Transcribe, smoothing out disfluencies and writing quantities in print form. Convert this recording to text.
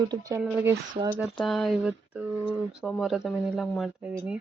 YouTube ಚಾನಲ್ಗೆ ಸ್ವಾಗತ. ಇವತ್ತು ಸೋಮವಾರದ ಮಿನಿ ವ್ಲಾಗ್ ಮಾಡ್ತಾಯಿದ್ದೀನಿ.